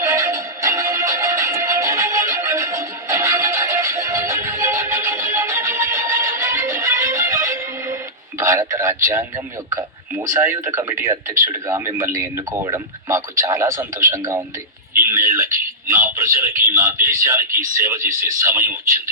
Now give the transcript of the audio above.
భారత రాజ్యాంగం యొక్క ముసాయిదా కమిటీ అధ్యక్షుడిగా మిమ్మల్ని ఎన్నుకోవడం మాకు చాలా సంతోషంగా ఉంది. ఇన్నేళ్లకి నా ప్రజలకి, నా దేశానికి సేవ చేసే సమయం వచ్చింది.